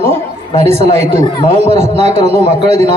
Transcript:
ನಡೆಸಲಾಯಿತು. ನವೆಂಬರ್ 14ರಂದು ಮಕ್ಕಳ ದಿನ.